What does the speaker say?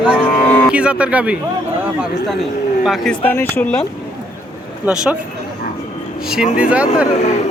কি জাতের গাভী? পাকিস্তানি। পাকিস্তানি শুনলেন দর্শক, সিন্ধি জাতের।